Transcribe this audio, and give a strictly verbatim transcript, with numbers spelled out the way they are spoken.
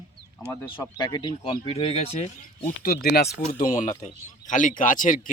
আমাদের সব packeting complete হয়ে গেছে উত্তর দিনাজপুর দোমনাতে। খালি গাছের।